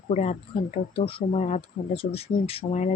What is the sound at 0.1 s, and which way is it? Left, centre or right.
Speech, left.